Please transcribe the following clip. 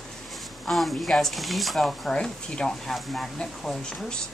You guys could use Velcro if you don't have magnet closures.